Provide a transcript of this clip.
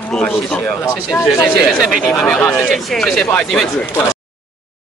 多多谢谢，谢谢，谢谢，谢谢媒体朋友啊，谢谢，谢谢，不好意思，因为。